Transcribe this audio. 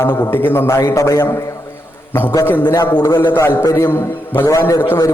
കുട്ടിക്ക് നന്നായിട്ടറിയാം. നമുക്കൊക്കെ എന്തിനാ കൂടുതൽ താല്പര്യം? ഭഗവാന്റെ അടുത്ത് വരുമ്പോൾ.